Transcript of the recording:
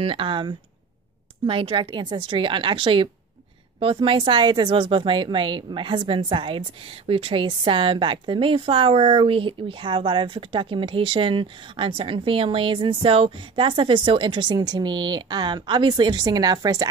My direct ancestry on actually both my sides as well as both my husband's sides. We've traced some back to the Mayflower. We have a lot of documentation on certain families. And so that stuff is so interesting to me. Obviously interesting enough for us to